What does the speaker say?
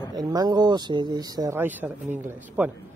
El mango se dice riser en inglés. Bueno.